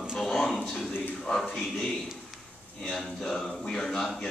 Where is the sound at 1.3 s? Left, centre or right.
Left.